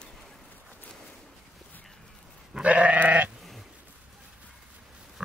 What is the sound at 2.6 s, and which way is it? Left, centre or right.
Goat, centre.